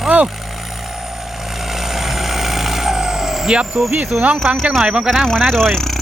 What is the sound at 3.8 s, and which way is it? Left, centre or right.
Speech, centre.